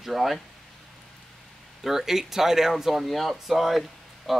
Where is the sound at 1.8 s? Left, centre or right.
Centre.